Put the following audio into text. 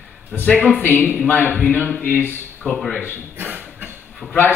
The second thing, in my opinion, is cooperation. For Christ's